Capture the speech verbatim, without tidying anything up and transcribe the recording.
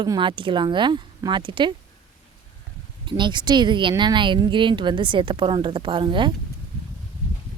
மாற்றிக்கலாங்க. மாற்றிட்டு நெக்ஸ்ட்டு இதுக்கு என்னென்ன இன்க்ரீடியன்ட் வந்து சேர்த்த போகிறோன்றதை பாருங்கள்.